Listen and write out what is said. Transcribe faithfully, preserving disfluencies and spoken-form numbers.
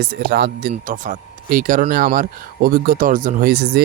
রাত দিন তফাৎ। এই কারণে আমার অভিজ্ঞতা অর্জন হয়েছে যে।